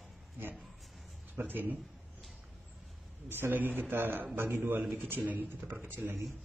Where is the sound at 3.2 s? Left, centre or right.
Right.